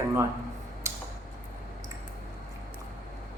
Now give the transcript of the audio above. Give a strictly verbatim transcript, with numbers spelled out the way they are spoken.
งหน่อย.